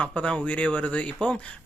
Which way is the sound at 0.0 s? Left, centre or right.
Left.